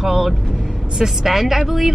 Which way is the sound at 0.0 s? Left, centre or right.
Centre.